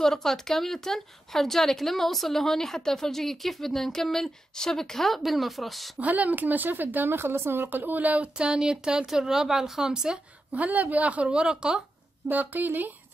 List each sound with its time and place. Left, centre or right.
0.0 s speech: centre
5.9 s speech: right
7.2 s a woman's voice: right
7.6 s speech: right
8.4 s speech: right
10.5 s speech: right
11.4 s speech: centre
12.3 s speech: right